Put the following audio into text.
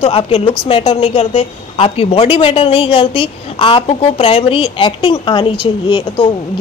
तो आपके looks matter नहीं करते, आपकी बॉडी मैटर नहीं करती, आपको प्राइमरी एक्टिंग आनी चाहिए। तो।